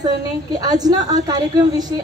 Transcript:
સરને કે આજના આ કાર્યક્રમ વિશે.